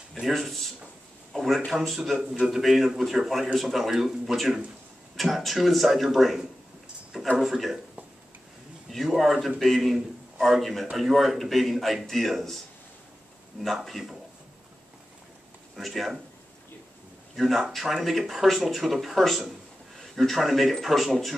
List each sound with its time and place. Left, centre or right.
0.1 s speech: centre
8.9 s a man's voice: centre
13.8 s speech: centre
15.7 s speech: centre
17.4 s speech: centre